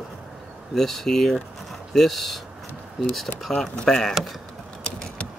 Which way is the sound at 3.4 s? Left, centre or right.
Centre.